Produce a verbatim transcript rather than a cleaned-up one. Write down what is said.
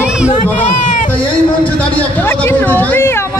ফুলের বাগান। তাই এই মঞ্চে দাঁড়িয়ে একটা কথা বলতে চাই।